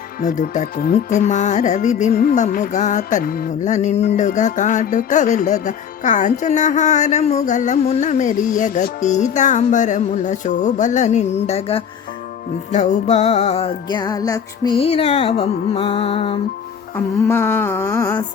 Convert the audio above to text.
నుదుట కుంకుమార విబింబముగా కన్నుల నిండుగా కాటుక వెలగ కాంచనహారము గలమున మెరియగ పీతాంబరముల శోభల నిండగా సౌభాగ్య లక్ష్మీ రావమ్మ. అమ్మా.